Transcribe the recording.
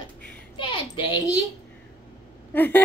Daddy.